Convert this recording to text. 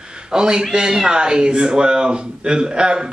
Only thin hotties. Yeah, well,